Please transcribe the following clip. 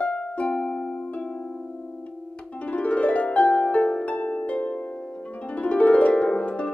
(no speech)